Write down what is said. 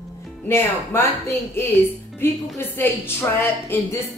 Now, my thing is, people could say trap and this,